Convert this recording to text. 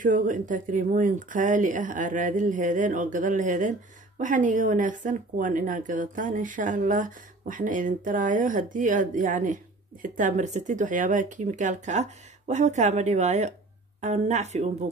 Joogo intaa kareemooyin qaali ah aad raadin laheedeen oo gadan laheedeen, waxaan iiga wanaagsan kuwan inaad gadataan, insha Allah, waxna idin taraayo. Haddii aad yacni xitaa marsatid waxyaabaha kiimikaalka ah, waxba kaama dhibaayo, aan nacfi unbuu.